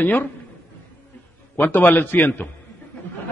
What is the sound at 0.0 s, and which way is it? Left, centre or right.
Speech, left.